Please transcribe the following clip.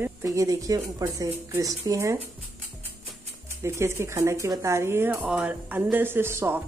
तो ये देखिए ऊपर से क्रिस्पी है, देखिए इसकी खनक ही बता रही है, और अंदर से सॉफ्ट।